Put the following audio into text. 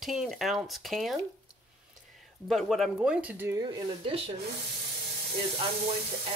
15-ounce can. But what I'm going to do in addition is I'm going to